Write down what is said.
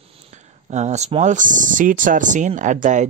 Small seeds are seen at the